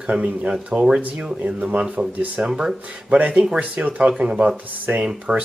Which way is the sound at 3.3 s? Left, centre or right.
Centre.